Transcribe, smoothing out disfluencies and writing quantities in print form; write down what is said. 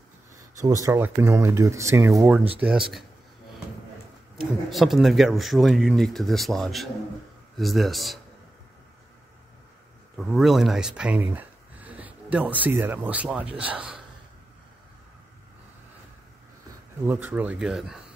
So we'll start like we normally do at the senior warden's desk. Something they've got that's really unique to this lodge is this. A really nice painting. Don't see that at most lodges. It looks really good.